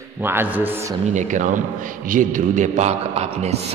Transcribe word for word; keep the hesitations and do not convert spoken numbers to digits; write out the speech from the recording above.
मुअज़्ज़ज़ सामीन किराम, ये दुरूद पाक आपने।